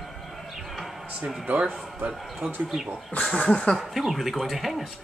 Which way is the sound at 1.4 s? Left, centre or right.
Right.